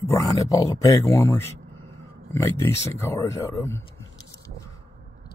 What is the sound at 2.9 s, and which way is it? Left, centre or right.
Speech, centre.